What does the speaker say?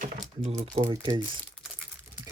Додатковий кейс.